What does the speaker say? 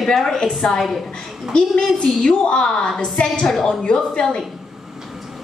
Very excited. It means you are the centered on your feeling.